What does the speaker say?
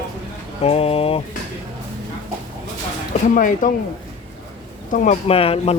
อ๋อ ทำไมต้องมา